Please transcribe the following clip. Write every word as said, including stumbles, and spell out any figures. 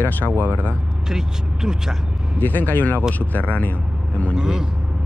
Eras agua, ¿verdad? Trich, trucha. Dicen que hay un lago subterráneo en Montjuïc. Mm.